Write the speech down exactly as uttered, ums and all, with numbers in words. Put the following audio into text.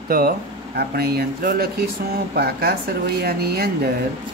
તો આપણે યંત્રો લખીશું પાકા સરવૈયાની અંદર.